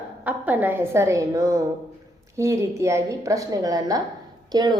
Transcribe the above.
ಅಪ್ಪನ ಹೆಸರೇನು? ಈ ರೀತಿಯಾಗಿ ಪ್ರಶ್ನೆಗಳನ್ನು ಕೇಳುವ.